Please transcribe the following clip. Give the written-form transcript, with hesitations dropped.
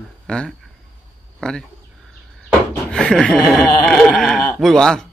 Đấy. Khoe đi. Vui quá.